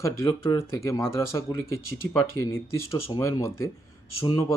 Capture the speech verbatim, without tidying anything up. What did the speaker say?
Directorate থেকে মাদ্রাসাগুলিকে চিঠি পাঠিয়ে নির্দিষ্ট সময়ের মধ্যে শূন্যপদ।